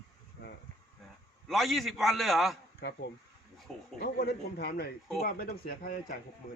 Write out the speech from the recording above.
อ่า 120 วันเลยเหรอ ครับผม โอ้โห เอ้าวันนั้นผมถามหน่อยที่ว่าไม่ต้องเสียค่าใช้จ่าย60,000